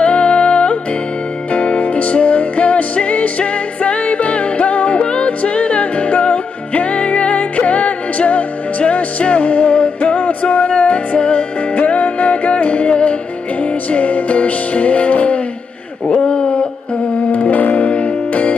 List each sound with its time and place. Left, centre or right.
0.0 s music: left
16.2 s a sound: left
17.3 s music: left